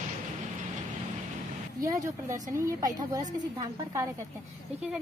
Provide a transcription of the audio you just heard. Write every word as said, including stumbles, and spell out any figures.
यह जो प्रदर्शनी ये पाइथागोरस के सिद्धांत पर कार्य करते हैं। देखिए सर।